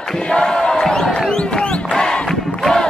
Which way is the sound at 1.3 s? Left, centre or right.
Left.